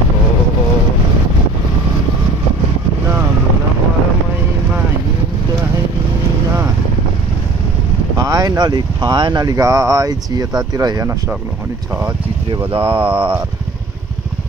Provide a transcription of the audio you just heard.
Finally guys यतातिर हेर्न सक्नुहुनेछ चित्रे बजार।